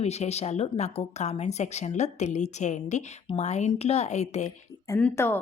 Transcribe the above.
విశేషాలు నాకు కామెంట్ సెక్షన్లో తెలియచేయండి. మా ఇంట్లో అయితే ఎంతో.